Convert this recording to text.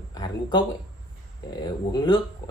Hạt ngũ cốc ấy, để uống nước.